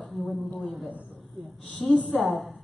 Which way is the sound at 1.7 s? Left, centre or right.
Left.